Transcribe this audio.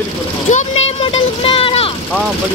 जो अब नए मॉडल में आ रहा। हाँ।